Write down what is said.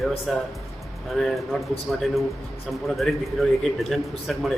વ્યવસ્થા અને નોટબુક્સ માટેનું સંપૂર્ણ દરેક દીકરીઓ એક એક ડઝન પુસ્તક મળે.